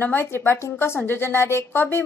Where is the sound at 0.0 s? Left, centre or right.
Left.